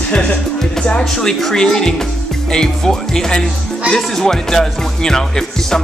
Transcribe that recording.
It's actually creating a voice, and this is what it does, you know, if some.